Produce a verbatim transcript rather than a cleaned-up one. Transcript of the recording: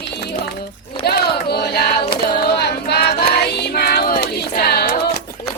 उदो बोला उदो अंबाबाई माऊलीचा हो.